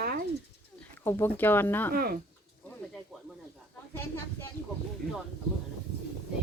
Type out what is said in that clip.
ครบวงจรเนาะ โอ้ยใจกวดมันน่ะก็ 200,000 300,000 ครบวงจรกับมื้อน่ะ4